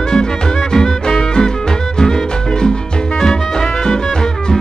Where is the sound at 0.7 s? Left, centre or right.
Centre; by 3.1 s left.